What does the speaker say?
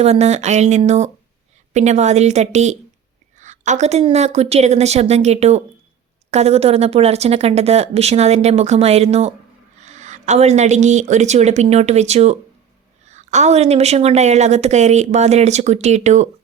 വന്ന് അയാൾ നിന്നു. പിന്നെ വാതിലിൽ തട്ടി. അകത്തുനിന്ന് കുറ്റിയെടുക്കുന്ന ശബ്ദം കേട്ടു. കതക് തുറന്നപ്പോൾ അർച്ചന കണ്ടത് വിശ്വനാഥന്റെ മുഖമായിരുന്നു. അവൾ നടുങ്ങി ഒരു ചുവട് പിന്നോട്ട് വെച്ചു. ആ ഒരു നിമിഷം കൊണ്ട് അയാൾ അകത്ത് കയറി വാതിലടച്ച് കുറ്റിയിട്ടു.